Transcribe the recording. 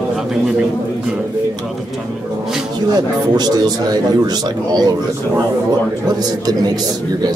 I think we'll be good throughout the tournament. You had 4 steals tonight. You were just like all over the court. What is it that makes your guys'